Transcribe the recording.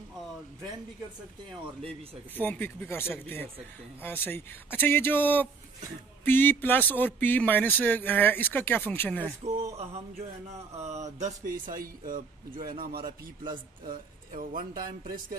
Drain भी कर सकते हैं और ले भी सकते हैं, फोम पिक भी कर सकते हैं। सही। अच्छा, ये जो P plus और P minus है, इसका क्या फंक्शन है? इसको हम जो है ना 10 PSI जो है ना हमारा P plus one time press।